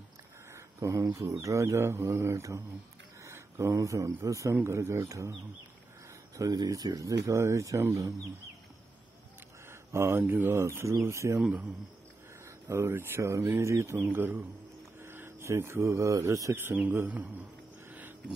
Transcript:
कहूँ फूल राजा ह्वै बैठा, कहूँ सिमट भयो शंकर इकैठा। सगरी सृष्टि दिखाए अचंभव, आदि जुगादि सरूप सुयंभव। अब रच्छा मेरी तुम करो, सिख उबार असिख संघरो।